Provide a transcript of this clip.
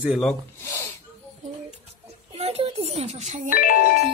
Dizer logo. Mas eu desenho, vou fazer aqui.